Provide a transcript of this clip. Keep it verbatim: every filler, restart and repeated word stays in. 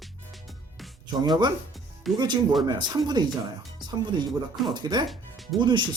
정의역은 요게 지금 뭐냐면 삼분의 이잖아요. 삼분의 이보다 큰 어떻게 돼? 모든 실수.